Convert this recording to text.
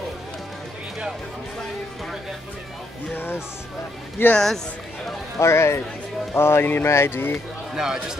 Yes. Yes. All right. You need my ID? No, I just.